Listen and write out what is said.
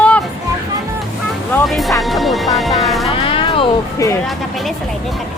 ก โรบินสันสมุทรปราการนะ โอเค เดี๋ยวเราจะไปเล่นสไลเดอร์กัน.